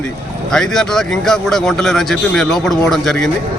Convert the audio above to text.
5 గంటల దాకా ఇంకా కూడా కొంటలేరు అని చెప్పి మేము లోపల పోవడం జరిగింది.